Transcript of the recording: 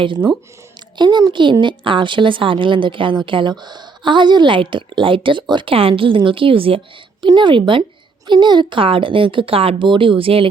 ആയിരുന്നു. ഇനി നമുക്ക് ഇന്ന് ആവശ്യമുള്ള സാധനങ്ങൾ എന്തൊക്കെയാണെന്ന് നോക്കിയാലോ. ആദ്യം ഒരു ലൈറ്റർ ഒരു കാൻഡിൽ നിങ്ങൾക്ക് യൂസ് ചെയ്യാം. പിന്നെ റിബൺ, പിന്നെ ഒരു കാർഡ്. നിങ്ങൾക്ക് card board use ചെയ്യാം.